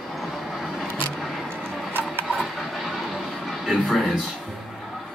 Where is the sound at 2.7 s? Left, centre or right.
Centre.